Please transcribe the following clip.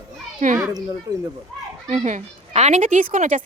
Gauribidanur to Hindupur. ఆనంగా తీసుకొని వచ్చేస్తారు.